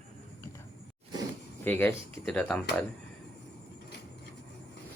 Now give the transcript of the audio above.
Okay guys, kita dah tampal.